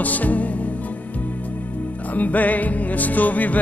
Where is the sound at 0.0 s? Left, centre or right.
Left.